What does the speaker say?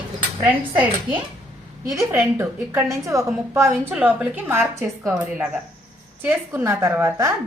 Front సైడ్కి ఇది front, ఇక్కడ నుంచి ఒక 3/4 ఇంచు లోపలికి మార్క్ చేసుకోవాలి. ఇలాగా చేసుకున్న తర్వాత.